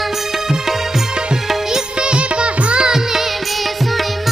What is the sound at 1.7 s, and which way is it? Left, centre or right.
Music, right.